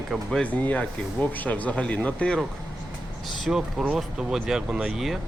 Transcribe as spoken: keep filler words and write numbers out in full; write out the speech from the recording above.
Без ніяких вообще взагалі натирок. Все просто от як вона є.